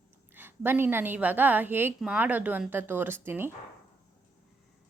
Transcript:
ಬನ್ನಿ, ನಾನು ಇವಾಗ ಹೇಗೆ ಮಾಡೋದು ಅಂತ ತೋರಿಸ್ತೀನಿ.